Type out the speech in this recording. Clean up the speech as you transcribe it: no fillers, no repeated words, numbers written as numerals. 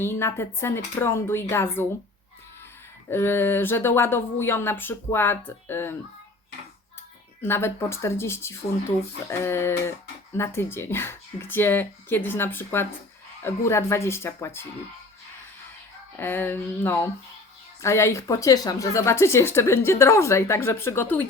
Na te ceny prądu i gazu, że doładowują na przykład nawet po 40 funtów na tydzień, gdzie kiedyś na przykład góra 20 płacili. No, a ja ich pocieszam, że zobaczycie, jeszcze będzie drożej, także przygotujcie.